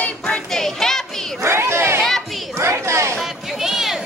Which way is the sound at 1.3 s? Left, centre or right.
Right.